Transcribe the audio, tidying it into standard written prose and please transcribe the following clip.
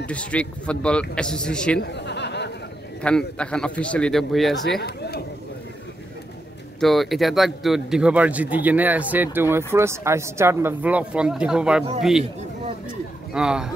District Football Association khan, takhan officially te bohi ase. To etia tak to Diphupar jiti kene ase. To moi first I start my vlog from Diphupar B.